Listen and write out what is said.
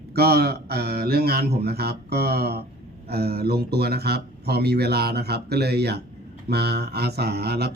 ก็เรื่องงานผมนะครับก็ ลงตัวนะครับ พอมีเวลานะครับ ก็เลยอยากมาอาสารับ